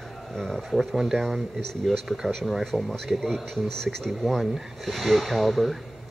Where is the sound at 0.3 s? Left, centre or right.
Centre.